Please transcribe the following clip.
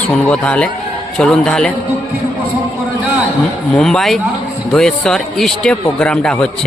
শুনবো তাহলে। চলুন তাহলে, মুম্বাই দহিসর ইস্টে প্রোগ্রামটা হচ্ছে।